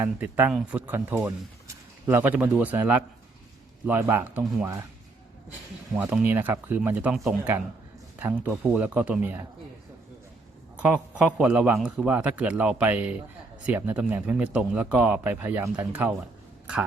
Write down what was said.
ติดตั้ง foot control เราก็จะมาดูสัญลักษณ์ รอยบากตรงหัว หัวตรงนี้นะครับ คือมันจะต้องตรงกันทั้งตัวผู้แล้วก็ตัวเมีย ข้อควรระวังก็คือว่าถ้าเกิดเราไป เสียบในตำแหน่งที่มันไม่ตรง แล้วก็ไปพยายามดันเข้าขา